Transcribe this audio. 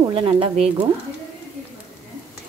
உள்ளே நல்லா வேகும்.